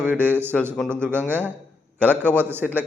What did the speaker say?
வீடு சேல்ஸ் கொண்டு வந்திருக்காங்க. கிழக்க பார்த்த சைட்டில்.